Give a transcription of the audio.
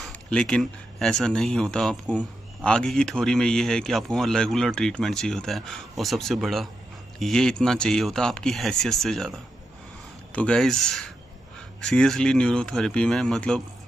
लेकिन ऐसा नहीं होता। आपको आगे की थ्योरी में ये है कि आपको वहाँ रेगुलर ट्रीटमेंट चाहिए होता है, और सबसे बड़ा ये इतना चाहिए होता है आपकी हैसियत से ज़्यादा। तो guys seriously neurotherapy में मतलब।